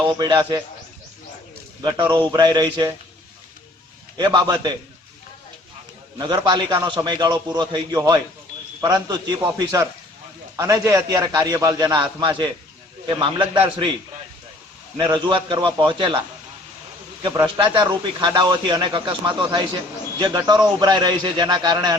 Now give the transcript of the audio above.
પડ્યા છે, ગટરો ઉભરાઈ રહી છે. એ બાબતે નગરપાલિકાનો સમયગાળો પૂરો થઈ ગયો હોય, પરંતુ ચીફ ઓફિસર અને જે અત્યારે કાર્યભાર જેના હાથમાં છે એ મામલતદાર શ્રી ને રજૂઆત કરવા પહોંચેલા કે ભ્રષ્ટાચાર રૂપી ખાડાઓથી અનેક અકસ્માતો થાય છે, જે ગટરો ઉભરાઈ રહી છે, જેના કારણે.